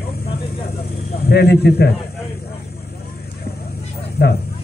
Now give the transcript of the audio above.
Felicitări! Da.